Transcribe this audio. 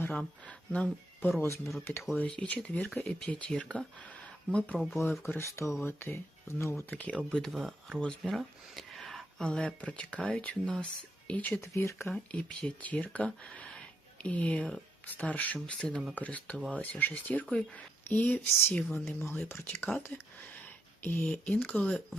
Нам по розміру підходить і четвірка, і п'ятірка. Ми пробували використовувати знову таки обидва розміри, але протікають у нас і четвірка, і п'ятірка, і старшим сином ми користувалися шестіркою, і всі вони могли протікати, і інколи.